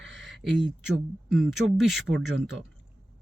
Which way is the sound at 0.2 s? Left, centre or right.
Centre.